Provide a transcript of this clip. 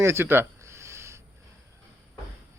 വെച്ചിട്ടാ.